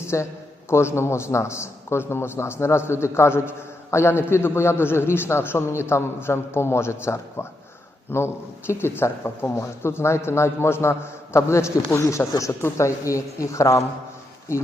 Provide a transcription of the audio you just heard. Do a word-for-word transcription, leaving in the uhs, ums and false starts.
Кожному з нас. Кожному з нас. Не раз люди кажуть, а я не піду, бо я дуже грішна, а що мені там вже поможе церква? Ну, тільки церква поможе. Тут, знаєте, навіть можна таблички повішати, що тут і, і храм, і